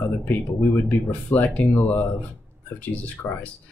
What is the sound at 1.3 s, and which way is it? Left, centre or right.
Speech, left.